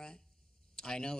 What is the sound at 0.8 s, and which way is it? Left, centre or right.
Speech, left.